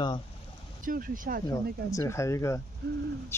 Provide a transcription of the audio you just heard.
啊，就是夏天的感觉。这还有一个。